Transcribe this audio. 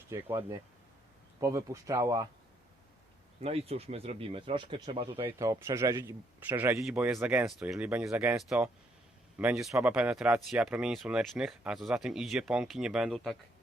Jak ładnie powypuszczała. No i cóż my zrobimy? Troszkę trzeba tutaj to przerzedzić, bo jest za gęsto. Jeżeli będzie za gęsto, będzie słaba penetracja promieni słonecznych, a co za tym idzie, pąki nie będą tak